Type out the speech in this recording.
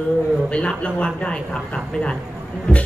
ไปรับรางวัลได้กลับไม่ได้